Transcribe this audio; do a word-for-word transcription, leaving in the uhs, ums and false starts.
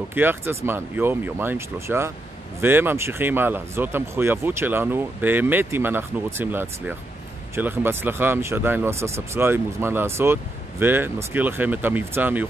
לוקח קצת זמן, יום, יומיים, שלושה, וממשיכים הלאה. זאת המחויבות שלנו, באמת, אם אנחנו רוצים להצליח. שיהיה לכם בהצלחה, מי שעדיין לא עשה subscribe מוזמן לעשות, ונזכיר לכם את המבצע המיוחד.